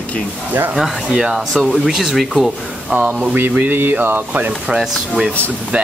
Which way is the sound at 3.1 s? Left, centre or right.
Right.